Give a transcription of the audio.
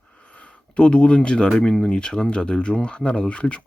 또 누구든지 나를 믿는 이 작은 자들 중 하나라도 실족.